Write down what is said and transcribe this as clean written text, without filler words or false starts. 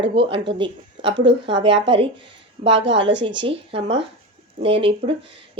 అడుగు అంటుంది. అప్పుడు ఆ వ్యాపారి బాగా ఆలోచించి, అమ్మ నేను ఇప్పుడు.